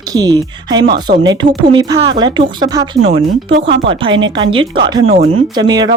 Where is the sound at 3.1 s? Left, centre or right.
Right.